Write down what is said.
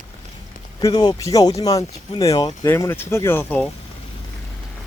그래도 비가 오지만 기쁘네요. 내일 모레 추석이어서.